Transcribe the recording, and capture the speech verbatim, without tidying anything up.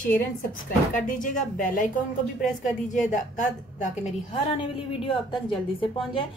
Share and subscribe कर दीजिएगा, bell icon को भी प्रेस कर दीजिएगा ताकि मेरी हर आने वाली वीडियो आप तक जल्दी से पहुंच जाए।